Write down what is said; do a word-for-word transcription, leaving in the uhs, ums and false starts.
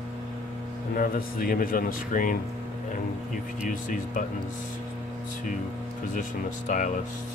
And now this is the image on the screen, and you could use these buttons to position the stylus.